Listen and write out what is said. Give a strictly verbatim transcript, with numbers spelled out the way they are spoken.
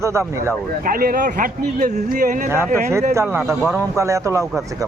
তো দাম নেই লাউ। কালি এরাও ষাট পিস বেচেছি এখানে। এখন তো শীতকাল না, তা গরমকালে এত লাউ খাচ্ছে কেমন?